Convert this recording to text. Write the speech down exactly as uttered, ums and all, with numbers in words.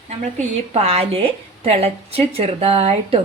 നമ്മൾക്ക് ഈ പാല് തിളച്ച് ചെറുതായിട്ട്.